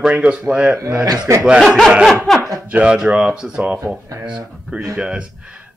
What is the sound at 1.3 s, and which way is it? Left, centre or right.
Speech, right.